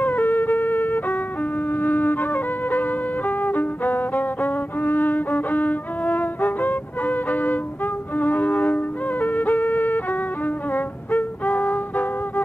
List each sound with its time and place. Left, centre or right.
0.0 s music: left